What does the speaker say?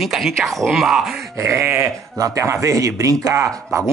Brinca, a gente arruma. É, Lanterna Verde brinca, bagunça.